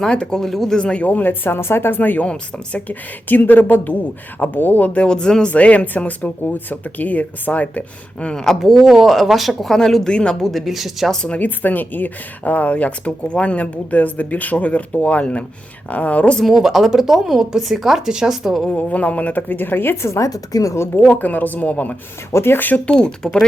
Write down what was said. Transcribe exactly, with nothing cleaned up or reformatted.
Знаєте, коли люди знайомляться на сайтах знайомств, там всякі тіндери, Баду, або де от з іноземцями спілкуються, от такі сайти. М, Або ваша кохана людина буде більше часу на відстані, і е, як спілкування буде здебільшого віртуальним. Е, Розмови, але при тому, от по цій карті часто вона в мене так відіграється, знаєте, такими глибокими розмовами. От якщо тут попередньо